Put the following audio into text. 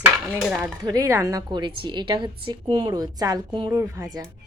অনেক রাত ধরেই রান্না করেছি। এটা হচ্ছে কুমড়ো, চাল কুমড়োর ভাজা।